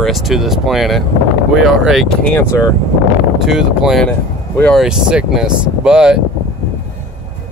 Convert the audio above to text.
To this planet. We are a cancer to the planet. We are a sickness, but